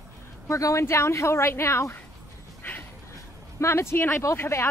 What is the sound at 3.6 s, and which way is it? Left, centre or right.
A woman's voice, left.